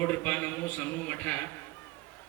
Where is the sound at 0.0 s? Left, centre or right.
Left.